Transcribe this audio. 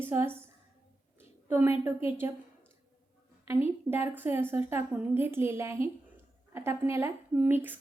Sauce, tomato ketchup आणि dark soya sauce टाकून घेतलेला आहे. आता आपण याला मिक्स.